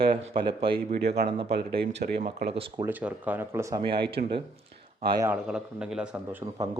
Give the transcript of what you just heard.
പലപ്പോഴും ഈ വീഡിയോ കാണുന്ന പലരുടെയും ചെറിയ മക്കളൊക്കെ സ്കൂളിൽ ചേർക്കാനൊക്കെയുള്ള സമയമായിട്ടുണ്ട്. ആയ ആളുകളൊക്കെ ഉണ്ടെങ്കിൽ ആ സന്തോഷം പങ്കു.